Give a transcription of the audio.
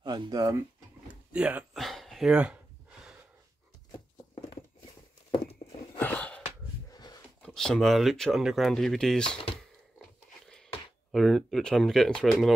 And yeah, here got some Lucha Underground DVDs, which I'm getting through at the minute.